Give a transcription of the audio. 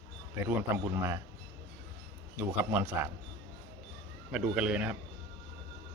ไปร่วมทำบุญมา ดูครับมวลสาร มาดูกันเลยนะครับ